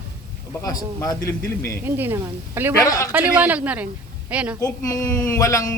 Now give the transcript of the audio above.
Baka madilim-dilim eh. Hindi naman. Pero actually- Paliwanag na rin. Ayan oh. Kung walang